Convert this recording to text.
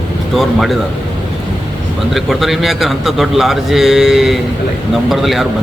Store ಮಾಡಿದ್ದಾರೆ. ಬಂದರೆ ಕೊಡ್ತಾರೆ. ಇನ್ನು ಯಾಕಂದ್ರೆ ಅಂಥ ದೊಡ್ಡ ಲಾರ್ಜ್ ನಂಬರ್ದಲ್ಲಿ ಯಾರು.